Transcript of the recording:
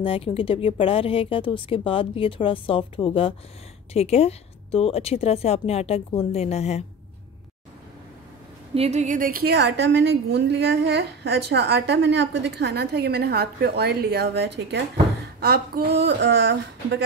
है, क्योंकि जब ये पड़ा रहेगा तो उसके बाद भी ये थोड़ा सॉफ्ट होगा, ठीक है। तो अच्छी तरह से आपने आटा गूंद लेना है। ये तो ये देखिए आटा मैंने गूंद लिया है। अच्छा, आटा मैंने आपको दिखाना था कि मैंने हाथ पे ऑयल लिया हुआ है, ठीक है। आपको।